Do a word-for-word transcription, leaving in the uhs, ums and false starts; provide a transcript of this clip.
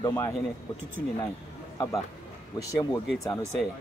Dɔmahene ɔtutu ne nan aba, wɔahyia mu wɔ gate ano sɛ.